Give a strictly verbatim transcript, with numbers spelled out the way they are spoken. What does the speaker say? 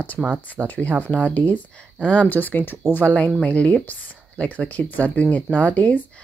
Mattes that we have nowadays. And then I'm just going to overline my lips like the kids are doing it nowadays.